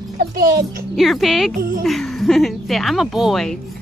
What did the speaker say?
A pig. You're a pig? Say, I'm a boy.